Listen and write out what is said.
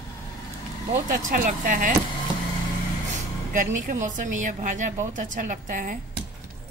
बहुत अच्छा लगता है। गर्मी के मौसम में यह भाजा बहुत अच्छा लगता है।